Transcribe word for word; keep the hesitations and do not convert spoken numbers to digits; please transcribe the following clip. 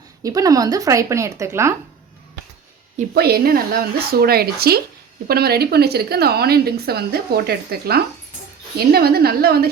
இப்போ நம்ம வந்து ஃப்ரை பண்ணி எடுத்துக்கலாம். இப்போ எண்ணெய் நல்லா வந்து சூடாயிடுச்சு. இப்போ நம்ம ரெடி பண்ணி வச்சுருக்க இந்த ஆனியன் ரிங்ஸை வந்து போட்டு எடுத்துக்கலாம். எண்ணெய் வந்து நல்லா வந்து.